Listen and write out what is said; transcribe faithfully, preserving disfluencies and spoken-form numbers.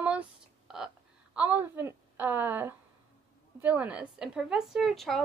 Almost, uh, almost uh, villainous. And Professor Charles.